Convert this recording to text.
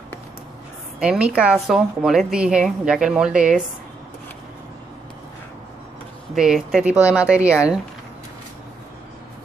En mi caso, como les dije, ya que el molde es de este tipo de material,